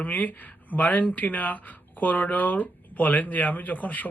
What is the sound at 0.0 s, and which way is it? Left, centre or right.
Speech, left.